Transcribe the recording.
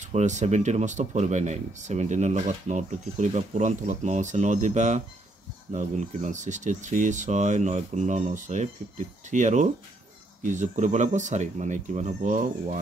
17 সমস্ত 4/9। 17ৰ লগত 9টো কি কৰিবা? পূৰণ। তলত 9 আছে, 9 দিবা। 9 গুণ কিমান? 63। 6, 9 গুণ 9, 9 6 53। আৰু কি যোগ কৰিব লাগিব? 4। মানে কিমান হ'ব?